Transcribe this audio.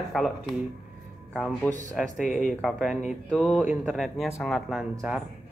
Kalau di kampus STIE YKPN itu internetnya sangat lancar.